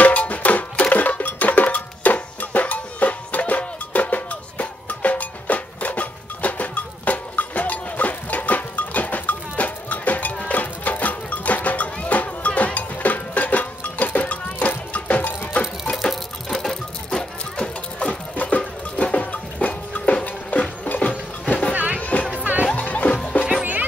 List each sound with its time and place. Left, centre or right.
0.0 s music: left
16.0 s music: centre
18.3 s a sound: left
21.7 s music: right
22.8 s music: left
23.6 s music: right